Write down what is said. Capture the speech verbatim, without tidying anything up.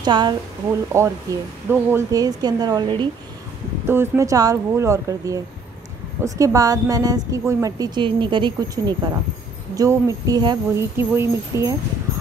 चार होल और किए। दो होल थे इसके अंदर ऑलरेडी, तो इसमें चार होल और कर दिए। उसके बाद मैंने इसकी कोई मिट्टी चेंज नहीं करी, कुछ नहीं करा, जो मिट्टी है वही की वही मिट्टी है।